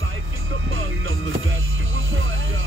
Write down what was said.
Like it among no possess you with wonder.